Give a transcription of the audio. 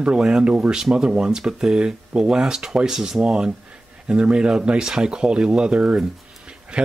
Timberland over some other ones, but they will last twice as long, and they're made out of nice high quality leather. And I've had